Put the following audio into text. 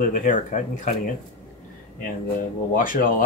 The haircut and cutting it, and we'll wash it all